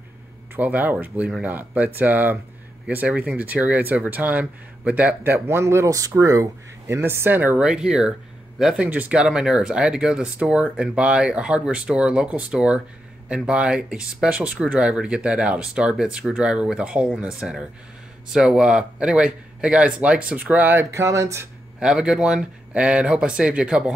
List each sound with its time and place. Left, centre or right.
0.6 s speech: right
5.9 s speech: right
7.0 s speech: right
7.6 s speech: centre
8.8 s speech: right
20.9 s speech: right
21.7 s speech: centre